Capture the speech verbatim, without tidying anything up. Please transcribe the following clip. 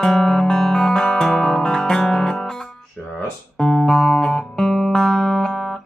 Сейчас.